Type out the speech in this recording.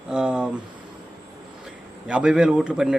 50,000 ఓట్లు పడినట్టు.